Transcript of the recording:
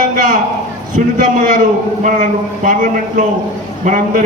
సునీతమ్మ గారు మన పార్లమెంట్లో మనందరి.